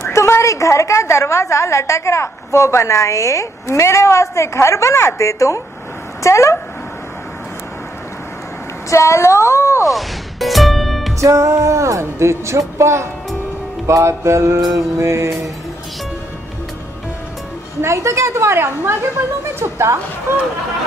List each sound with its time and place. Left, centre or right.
0.1 s a woman's voice: left
8.9 s speech: left
9.8 s music: centre
11.1 s music: right
13.8 s a woman's voice: right
14.6 s mantra: right
15.0 s a woman's voice: right
17.8 s a woman's voice: right